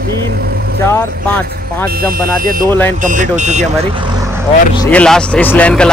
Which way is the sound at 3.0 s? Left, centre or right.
Right.